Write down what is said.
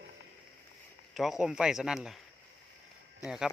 เจาะโคมไฟสนั่นล่ะ เนี่ยครับ